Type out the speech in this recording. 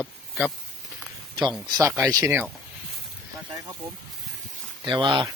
กับช่องซาไก Channel ซาไกครับผม แต่ว่า